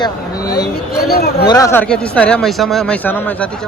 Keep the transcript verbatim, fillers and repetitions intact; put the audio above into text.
आणि मोरासारखे दिसणाऱ्या म्हैसा म्हैसाना जातीच्या.